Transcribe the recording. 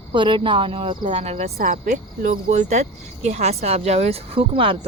परड नावाने ओळखला जाणारा साप आहे. लोक बोलतात की हा साप ज्यावेळेस फूक मारतो.